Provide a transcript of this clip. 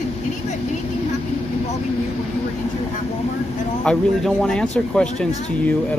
Anything happen involving you where you were injured at Walmart at all? I really don't want to answer questions to you at